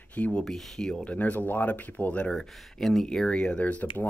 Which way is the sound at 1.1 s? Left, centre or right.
Left.